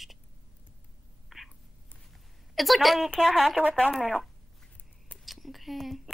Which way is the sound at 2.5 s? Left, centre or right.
Centre.